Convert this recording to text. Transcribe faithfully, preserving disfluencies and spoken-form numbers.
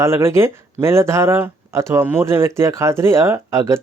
ಸಾಲಗಳಿಗೆ ಮೇಲಾಧಾರ ಅಥವಾ ಮೂರನೇ ವ್ಯಕ್ತಿಯ ಖಾತ್ರಿ ಅಗತ್ಯ.